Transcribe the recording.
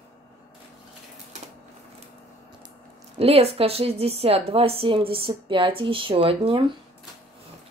Леска 62,75, еще одни.